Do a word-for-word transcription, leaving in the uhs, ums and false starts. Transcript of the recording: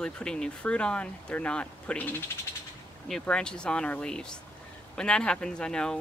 Putting new fruit on, they're not putting new branches on or leaves. When that happens, I know.